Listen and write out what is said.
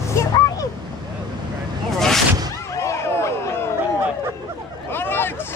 Get ready. All right. All right.